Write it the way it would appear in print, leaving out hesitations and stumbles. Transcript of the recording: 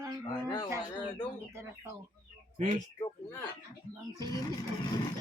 Wala, wala dong. Stroke na. Ang sige.